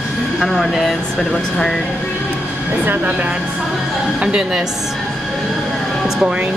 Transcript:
I don't know what it is, but it looks hard. It's not that bad. I'm doing this. It's boring.